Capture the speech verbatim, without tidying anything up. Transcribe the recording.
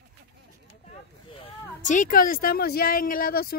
Chicos, estamos ya en el lado sur.